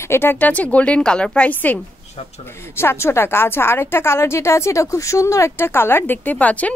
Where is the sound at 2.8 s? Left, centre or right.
Left.